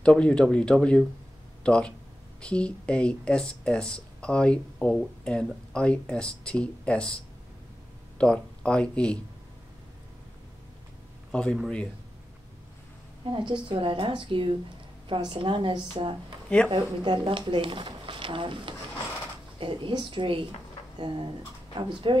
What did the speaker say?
www.passionists.ie. Ave Maria. And I just thought I'd ask you, Friar Solanus, with that lovely history, I was very